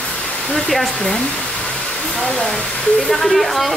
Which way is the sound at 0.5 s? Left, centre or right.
Centre.